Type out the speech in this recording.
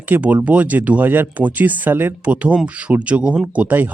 বলবো যে 2025 সালের প্রথম সূর্যগ্রহণ কোথায়।